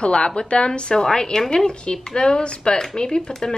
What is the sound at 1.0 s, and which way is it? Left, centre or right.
Speech, left.